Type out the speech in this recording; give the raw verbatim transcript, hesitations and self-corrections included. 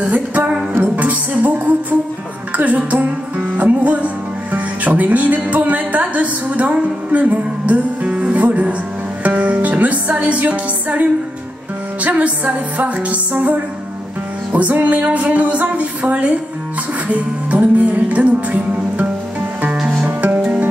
Pas me pousser beaucoup pour que je tombe amoureuse. J'en ai mis des pommettes à dessous dans mes mains de voleuse. J'aime ça les yeux qui s'allument, j'aime ça les phares qui s'envolent. Osons mélangeons nos envies folles et souffler dans le miel de nos plumes.